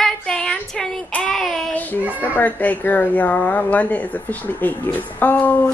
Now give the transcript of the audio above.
Birthday, I'm turning 8. She's the birthday girl, y'all. Londyn is officially 8 years old.